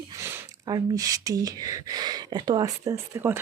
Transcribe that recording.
আর মিষ্টি। এত আস্তে আস্তে কথা।